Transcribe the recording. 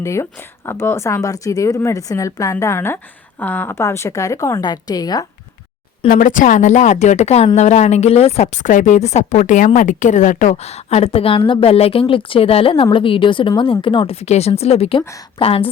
അപ്പോൾ സാമ്പാർ ചീരയും ഒരു മെഡിസിനൽ പ്ലാന്റ് ആണ്. അപ്പോൾ ആവശ്യക്കാർ കോൺടാക്റ്റ് ചെയ്യുക. നമ്മുടെ ചാനൽ ആദ്യമായിട്ട് കാണുന്നവരാണെങ്കിൽ സബ്സ്ക്രൈബ് ചെയ്ത് സപ്പോർട്ട് ചെയ്യാൻ മടിക്കരുത് കേട്ടോ. അടുത്ത് കാണുന്ന bell icon click ചെയ്താൽ നമ്മൾ വീഡിയോസ് ഇടുമ്പോൾ നിങ്ങൾക്ക് നോട്ടിഫിക്കേഷൻസ് ലഭിക്കും. പ്ലാന്റ്സ്.